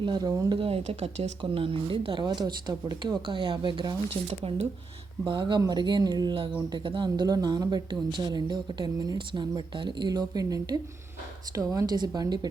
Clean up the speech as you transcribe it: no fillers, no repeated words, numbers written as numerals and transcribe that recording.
ఇలా రౌండ్గా అయితే కట్ చేసుకున్నానండి. తర్వాత వచ్చేటప్పటికి ఒక 50 గ్రాముల చింతపండు బాగా మరిగే నీళ్ళలాగా ఉంటాయి కదా, అందులో నానబెట్టి ఉంచాలండి. ఒక 10 మినిట్స్ నానబెట్టాలి. ఈ లోపు ఏంటంటే స్టవ్ ఆన్ చేసి బండి.